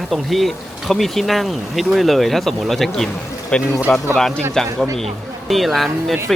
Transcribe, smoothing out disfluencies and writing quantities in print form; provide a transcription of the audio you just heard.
ตรงที่เขามีที่นั่งให้ด้วยเลย ถ้าสมมุติเราจะกิน เป็นร้านร้านจริงจังก็มี นี่ร้าน Netflix.